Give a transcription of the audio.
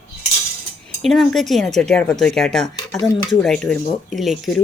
ഇനി നമുക്ക് ചീനച്ചട്ടി അടുപ്പത്ത് വയ്ക്കാം കേട്ടോ. അതൊന്ന് ചൂടായിട്ട് വരുമ്പോൾ ഇതിലേക്കൊരു